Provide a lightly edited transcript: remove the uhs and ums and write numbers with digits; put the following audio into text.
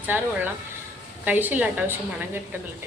അച്ചാറ് കൊള്ളാം, കഴിച്ചില്ല കേട്ടോ, പക്ഷെ മണം കിട്ടുന്നില്ല.